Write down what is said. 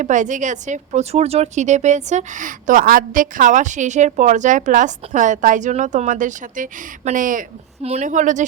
বেজে গেছে, প্রচুর জোর খিদে পেয়েছে। তো আর্ধেক খাওয়া শেষের পর্যায়ে প্লাস, তাই জন্য তোমাদের সাথে মানে মনে হলো যে।